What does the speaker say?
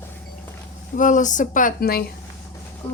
Велосипедний.